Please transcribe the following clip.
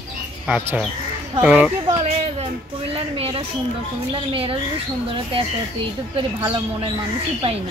আচ্ছা, তো সবাইকে বলে যে কুমিল্লার মেয়েরা সুন্দর, কুমিল্লার মেয়েরা যদি সুন্দর হতো এত এত ইউটিউব করে ভালো মনের মানুষই পাই না।